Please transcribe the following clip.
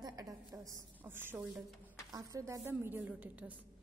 The adductors of shoulder. After that, the medial rotators.